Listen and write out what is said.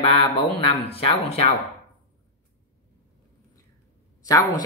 3 4 5 6 con sâu. 6 con.